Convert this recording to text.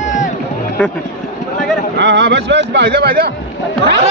हाँ हाँ, बस बस, भाई जा, भाई जा।